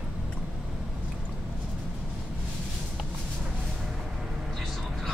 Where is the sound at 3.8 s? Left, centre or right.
Centre.